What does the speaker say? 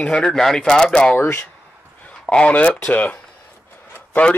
$1,595 on up to 30.